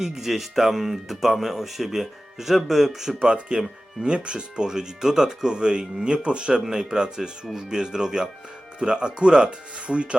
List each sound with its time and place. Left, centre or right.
0.0 s speech: centre
3.5 s speech: right